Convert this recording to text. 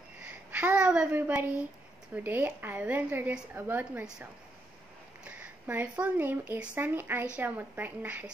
Hello everybody. Today I will introduce about myself. My full name is Sani Aisyah Mutmainnah.